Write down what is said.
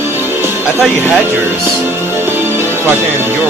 I thought you had yours. Fucking, you were